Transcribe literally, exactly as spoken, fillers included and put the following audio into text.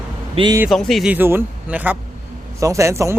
บี สองสี่สี่ศูนย์ นะครับ สองแสนสอง